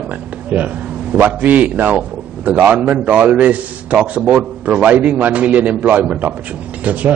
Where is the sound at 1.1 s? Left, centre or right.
Right.